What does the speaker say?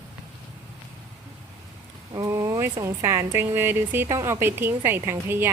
โอ้ยสงสารจังเลยดูซิต้องเอาไปทิ้งใส่ถังขยะ